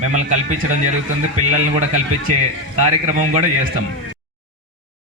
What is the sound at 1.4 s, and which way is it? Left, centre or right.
Speech, right.